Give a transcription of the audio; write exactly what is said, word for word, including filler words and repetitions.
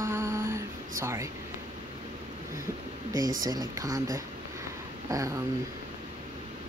Sorry. Being silly, kinda. Um.